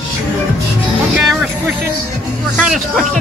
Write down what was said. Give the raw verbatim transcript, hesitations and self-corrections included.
Okay, we're squishing. We're kind of squishing.